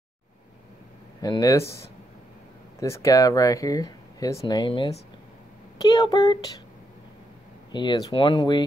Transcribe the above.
And this guy right here, his name is Gilbert. He is 1 week.